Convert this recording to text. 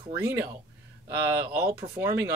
Reno, all performing.